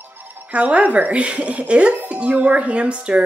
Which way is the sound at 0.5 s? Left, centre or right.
Right.